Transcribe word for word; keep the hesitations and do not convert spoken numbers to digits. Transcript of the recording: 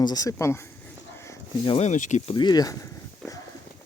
Засипано. Ялиночки, подвір'я.